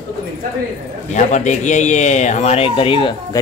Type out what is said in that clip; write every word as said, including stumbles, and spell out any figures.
यहाँ पर देखिए ये हमारे गरीब।